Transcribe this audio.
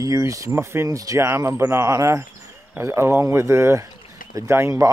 Use muffins, jam and banana along with the Daim bar.